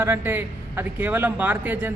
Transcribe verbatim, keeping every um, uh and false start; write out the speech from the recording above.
అంటే అది కేవలం భారతీయ జనతా.